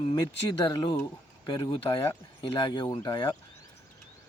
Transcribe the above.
మిర్చి ధరలు పెరుగుతాయా, ఇలాగే ఉంటాయా?